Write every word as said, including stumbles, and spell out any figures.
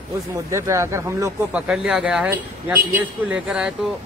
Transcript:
उस मुद्दे पे आकर हम लोग को पकड़ लिया गया है। यहाँ पी एस को लेकर आए तो।